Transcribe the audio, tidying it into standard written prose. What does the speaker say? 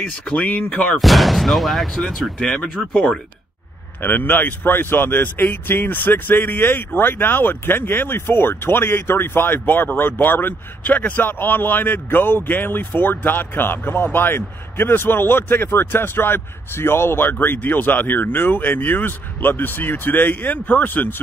Nice clean Carfax, no accidents or damage reported. And a nice price on this, $18,688 right now at Ken Ganley Ford, 2835 Barber Road, Barberton. Check us out online at goganleyford.com. Come on by and give this one a look. Take it for a test drive. See all of our great deals out here, new and used. Love to see you today in person. So